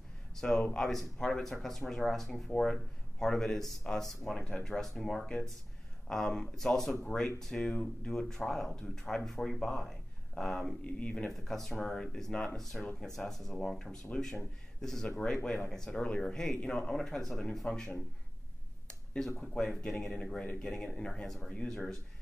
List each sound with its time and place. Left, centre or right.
0.4 s speech: centre
10.8 s speech: left
11.2 s speech: centre
18.9 s a sound: centre
19.4 s speech: centre